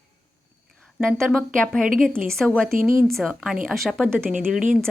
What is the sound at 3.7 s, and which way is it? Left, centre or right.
Speech, centre.